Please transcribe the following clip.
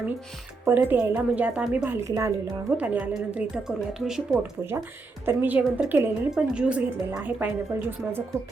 आम्ही परत यायला, म्हणजे आता आम्ही भालकीला आलेलो आहोत आणि आल्यानंतर इथं करूया थोडीशी पोटपूजा. तर मी जेवण तर केलेलं नाही, पण ज्यूस घेतलेला आहे. पायनॅपल ज्यूस माझं खूप.